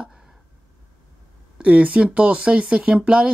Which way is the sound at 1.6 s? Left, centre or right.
Right.